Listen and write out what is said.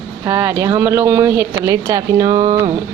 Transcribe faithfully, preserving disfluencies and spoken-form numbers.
ค่ะ เดี๋ยวเรามาลงมือเฮ็ดกันเลยจ้าพี่น้อง